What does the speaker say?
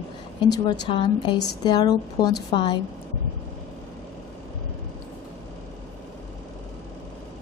Interval time is 0.5.